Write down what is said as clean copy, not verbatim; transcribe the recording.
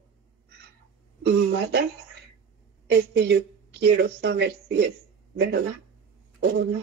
matan, es que yo quiero saber si es verdad o no.